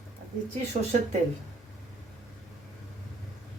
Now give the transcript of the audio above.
আর দিচ্ছি সর্ষের তেল।